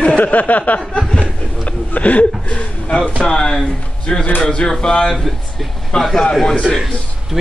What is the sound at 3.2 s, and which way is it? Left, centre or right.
Speech, centre.